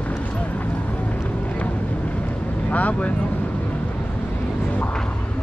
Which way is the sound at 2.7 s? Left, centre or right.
Left.